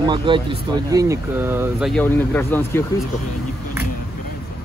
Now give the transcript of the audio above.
Вымогательство денег, заявленных гражданских исков.